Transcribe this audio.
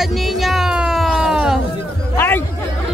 Niño. ¡Ay!